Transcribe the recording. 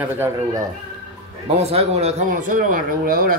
Apretar el regulador. Vamos a ver cómo lo dejamos nosotros con el regulador.